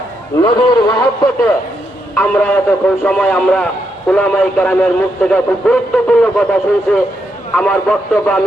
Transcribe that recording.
নবীর মহব্বতে আমরা এতক্ষণ সময় আমরা উলামায়ে কেরামের মুখ থেকে খুব গুরুত্বপূর্ণ কথা শুনছি। আমার বক্তব্য আমি।